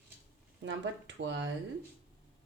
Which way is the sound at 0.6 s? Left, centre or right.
Right.